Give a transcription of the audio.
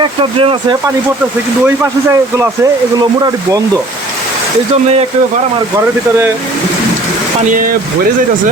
একটা ড্রেন আছে, পানি পড়তেছে, কিন্তু ওই পাশে যে এগুলো আছে এগুলো মোটামুটি বন্ধ। এই জন্যই একটা ব্যাপার, আমার ঘরের ভিতরে পানি ভরে যাইতেছে।